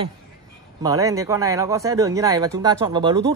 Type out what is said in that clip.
Mở lên thì con này nó có sẽ đường như này và chúng ta chọn vào Bluetooth.